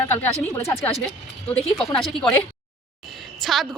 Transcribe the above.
কালকে আসেনি, বলেছে আজকে আসবে। তো দেখি কখন আসে, কি করে। ছাদ।